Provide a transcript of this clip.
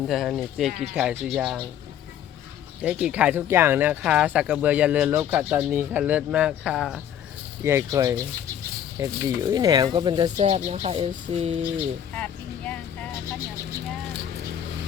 นะนี่เจกิจขายสุยาง เจกิจขายทุกอย่างนะคะสักกระเบือยันเรือรบค่ะตอนนี้ค่ะเลิศมากค่ะ ยายเคย เฮ็ดดีอุ้ยแหนมก็เป็นจะแซ่บนะคะ FC ค่ะปิ้งย่างค่ะข้าวเหนียวปิ้งย่าง